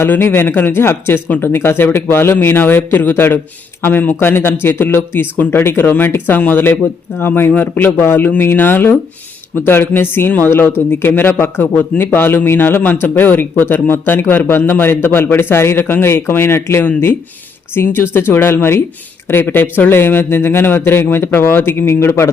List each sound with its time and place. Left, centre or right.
0.0 s a man's voice: left